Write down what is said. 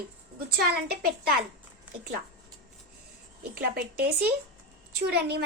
గుచ్చాలంటే పెట్టాలి. ఇట్లా ఇట్లా పెట్టేసి చూడండి.